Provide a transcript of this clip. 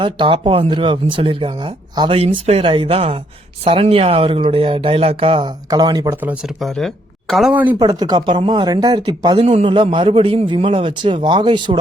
டாப்பாக வந்துருவ அப்படின்னு சொல்லியிருக்காங்க. அதை இன்ஸ்பயர் ஆகி தான் சரண்யா அவர்களுடைய டைலாக்கா களவாணி படத்தில் வச்சிருப்பாரு. களவாணி படத்துக்கு அப்புறமா 2011 மறுபடியும் விமலை வச்சு வாகை.